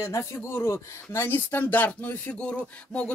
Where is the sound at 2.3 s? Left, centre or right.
Centre.